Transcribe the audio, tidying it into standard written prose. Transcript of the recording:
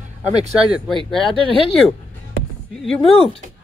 I'm excited. Wait, wait, I didn't hit you. You moved.